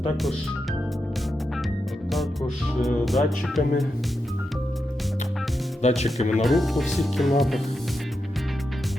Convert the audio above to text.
Також датчиками на рух по всіх кімнатах.